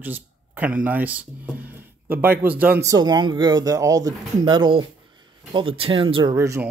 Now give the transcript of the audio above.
Which is kind of nice. The bike was done so long ago that all the metal, all the tins are original.